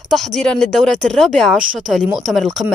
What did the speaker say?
تحضيرا للدورة 14 لمؤتمر القمة.